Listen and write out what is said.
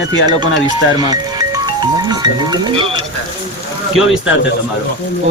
નથી આ લોકોના વિસ્તારમાં. કયો વિસ્તાર છે તમારો?